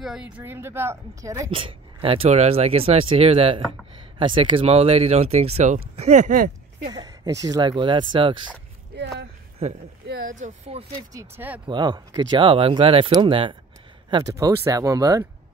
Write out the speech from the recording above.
Girl you dreamed about. I'm kidding. I told her, I was like, it's nice to hear that. I said, because my old lady don't think so. Yeah. And she's like, well, that sucks. Yeah. Yeah, it's a 450 tip. Wow, good job. I'm glad I filmed that. I have to post that one, bud.